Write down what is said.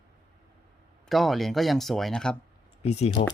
ก็เหรียญก็ยังสวยนะครับ ปี 46